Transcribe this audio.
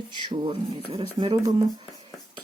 Чорний. Зараз ми робимо.